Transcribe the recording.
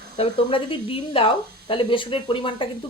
তবে তোমরা যদি ডিম দাও তাহলে বেসনের পরিমাণটা কিন্তু